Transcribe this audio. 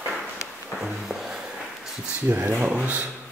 Sieht es hier heller aus.